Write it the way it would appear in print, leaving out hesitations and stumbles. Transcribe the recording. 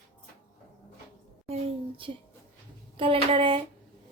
এই যে ক্যালেন্ডারে।